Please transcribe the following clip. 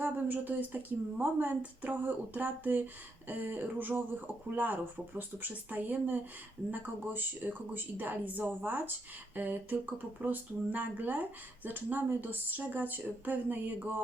Powiedziałabym, że to jest taki moment trochę utraty różowych okularów. Po prostu przestajemy na kogoś idealizować, tylko po prostu nagle zaczynamy dostrzegać pewne jego